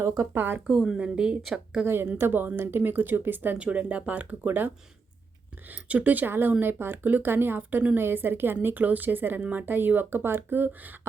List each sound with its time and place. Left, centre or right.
0.3 s speech: right
0.7 s a woman's voice: centre
1.8 s speech: right
3.6 s speech: right